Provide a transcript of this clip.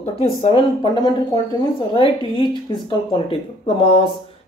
That means seven fundamental quantity means write each physical quantity, the mass,